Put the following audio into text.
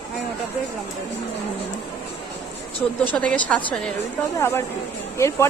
আমি ওটা দেখলাম তো। 1400 থেকে 700 নিরানব্বই। তবে আবার কি এরপর।